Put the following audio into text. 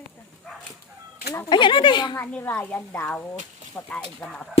Ayan, ate. Ginawa nga ni Ryan daw, pagkain sa mga.